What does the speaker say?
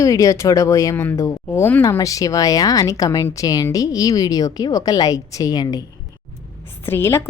Video చూడబోయే ముందు ఓం నమ శివాయ అని కమెంట్ చేయండి. ఈ వీడియోకి ఒక లైక్ చేయండి. స్త్రీలకు